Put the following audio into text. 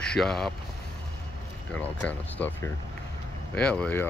Shop. Got all kind of stuff here. They have a